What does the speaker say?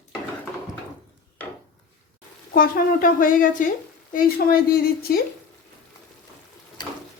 কষানোটা হয়ে গেছে। এই সময় দিয়ে দিচ্ছি।